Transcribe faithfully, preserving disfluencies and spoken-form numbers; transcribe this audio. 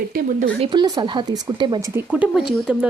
పెట్టే ముందు నిపుణుల సలహా తీసుకుంటే మంచిది. కుటుంబ జీవితంలో.